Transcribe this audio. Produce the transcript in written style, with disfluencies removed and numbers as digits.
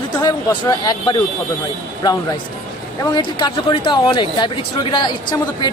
হয় এবং বছরে একবারই উৎপাদন হয় ব্রাউন রাইসটি। এবং এটির কার্যকারিতা অনেক। ডায়াবেটিক্স রোগীরা ইচ্ছা মতো পেট।